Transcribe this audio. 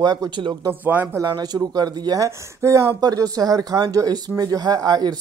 है। कुछ लोग तो अफवाहें फैलाना शुरू कर दिए हैं कि यहाँ पर जो सहर खान जो इसमें जो है।